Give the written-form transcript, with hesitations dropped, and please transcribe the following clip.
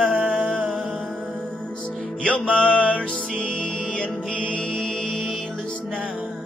Your mercy and heal us now.